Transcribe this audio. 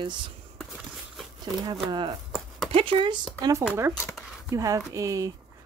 So you have pictures in a folder. You have a